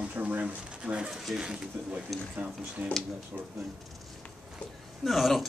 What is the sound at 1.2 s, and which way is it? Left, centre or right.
Speech, centre.